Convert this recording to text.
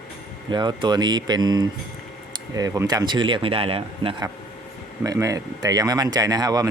แล้วตัวนี้เป็น ผมจำชื่อเรียกไม่ได้แล้วนะครับ ไม่แต่ยังไม่มั่นใจนะฮะว่ามัน